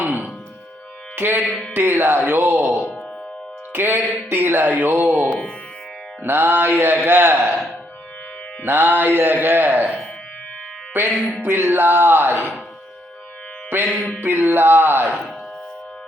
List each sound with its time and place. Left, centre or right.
0.0 s music: right
1.5 s music: centre
1.7 s music: right
5.1 s speech: right
6.2 s music: right
8.6 s music: right
10.9 s music: right
14.2 s music: right